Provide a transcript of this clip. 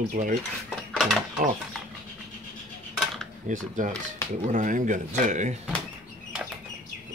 Bloke come off. Yes, it does. But what I am going to do